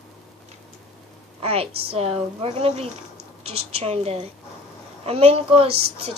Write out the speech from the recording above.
Alright, so we're gonna be just trying to, our main goal is to